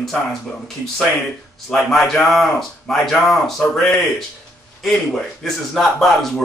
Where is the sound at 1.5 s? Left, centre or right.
Centre.